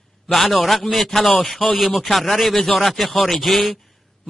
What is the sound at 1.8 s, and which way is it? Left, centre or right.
A man's voice, centre.